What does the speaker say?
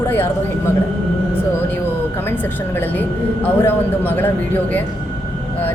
ಕೂಡ ಯಾರ್ದೋ ಹೆಣ್ಮಗಳೇ. ಸೊ ನೀವು ಕಮೆಂಟ್ ಸೆಕ್ಷನ್ಗಳಲ್ಲಿ ಅವರ ಒಂದು ಮಗಳ ವಿಡಿಯೋಗೆ.